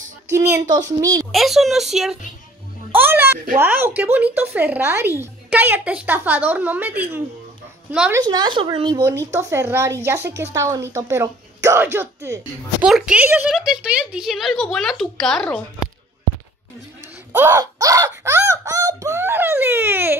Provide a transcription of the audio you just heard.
500,000. Eso no es cierto. ¡Hola! ¡Wow! ¡Qué bonito Ferrari! Cállate, estafador, no hables nada sobre mi bonito Ferrari. Ya sé que está bonito, pero ¡cállate! ¿Por qué? Yo solo te estoy diciendo algo bueno a tu carro. ¡Oh! ¡Oh! ¡Oh! ¡Oh! ¡Párale!